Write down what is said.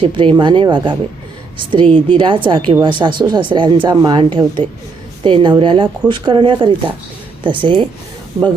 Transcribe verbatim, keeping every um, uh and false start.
प्रेमाने वागावे. स्त्री दिराचा किंवा सासू सासऱ्यांचा मान ठेवते ते नवऱ्याला खुश करण्याकरिता. तसे.